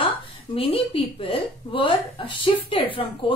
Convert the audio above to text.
Many people were shifted from